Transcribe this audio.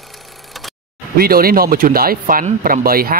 វីដេអូនេះនាំមកជូនដោយ Fund 8